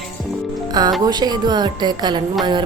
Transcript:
ആഘോഷം ഏതും ആകട്ടെ, കലണ്ടർ മനോരമ.